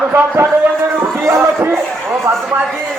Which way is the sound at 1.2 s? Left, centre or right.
Right.